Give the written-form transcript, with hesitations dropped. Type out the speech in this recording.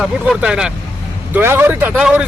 Support করতায় না, দয়া করি টাটা করি।